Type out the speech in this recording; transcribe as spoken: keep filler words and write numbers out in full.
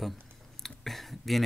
Viene.